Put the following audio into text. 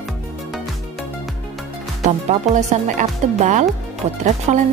Tanpa polesan make up tebal, potret Valen.